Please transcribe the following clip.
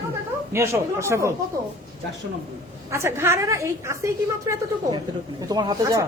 নিয়ে এসো, আশরাফুল। কত? 490। আচ্ছা, ঘাড়ারা এই আছে কি মাত্র এতটুকু? তোমার হাতে যা।